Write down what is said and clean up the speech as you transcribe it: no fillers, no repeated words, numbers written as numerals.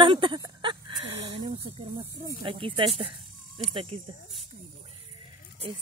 Pero la venimos a sacar más pronto. Aquí está esta. Esta aquí está.